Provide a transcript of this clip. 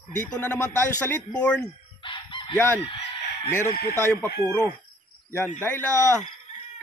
Dito na naman tayo sa Litborn. Yan, meron po tayong papuro. Yan, dahil